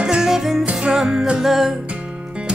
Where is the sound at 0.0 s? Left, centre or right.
Centre.